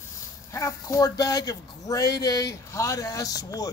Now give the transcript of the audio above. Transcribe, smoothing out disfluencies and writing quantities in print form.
Half cord bag of grade A hot ass wood.